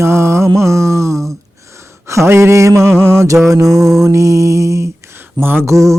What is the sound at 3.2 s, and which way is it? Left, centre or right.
Music, right.